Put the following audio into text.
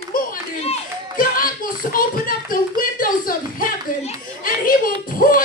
Morning, God will open up the windows of heaven and he will pour.